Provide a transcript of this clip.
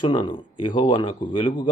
యెహోవా నాకు వెలుగుగా.